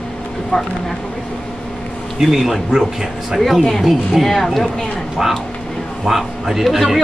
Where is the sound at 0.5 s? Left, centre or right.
Left.